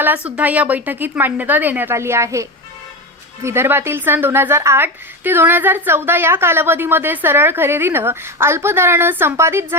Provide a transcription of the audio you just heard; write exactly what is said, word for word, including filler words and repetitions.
सुद्धा या बैठकीत मान्यता देण्यात आली आहे. विदर्भातील सन दोन हजार आठ ते दोन हजार चौदा या कालावधीमध्ये सरळ खरेदीनं अल्प दरानं संपादित.